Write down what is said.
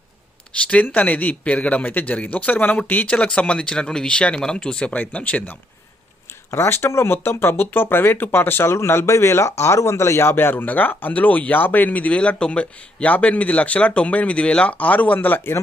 Strength అనేది పెరగడం అయితే జరిగింది. ఒకసారి మనము టీచర్లకు సంబంధించినటువంటి విషయాన్ని మనం చూసే ప్రయత్నం చేద్దాం. రాష్ట్రంలో మొత్తం ప్రభుత్వ, ప్రైవేటు పాఠశాలలు 40,656 ఉండగా అందులో 58,98,680.